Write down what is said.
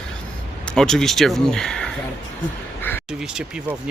Oczywiście piwo w